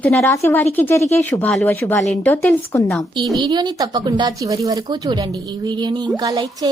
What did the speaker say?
మిథున రాశి వారికి జరిగే శుభాలు అశుభాలేంటో తెలుసుకుందాం. ఈ వీడియోని తప్పకుండా చివరి వరకు చూడండి. ఈ వీడియోని ఇంకా లైక్.